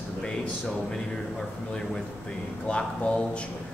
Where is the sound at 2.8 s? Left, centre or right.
Centre.